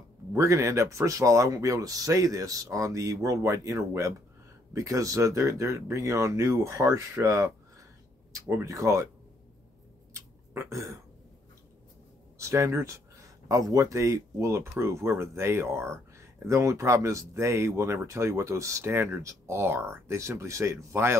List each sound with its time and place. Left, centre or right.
0.3 s speech: right
8.6 s speech: right
10.1 s a sound: right
12.4 s speech: right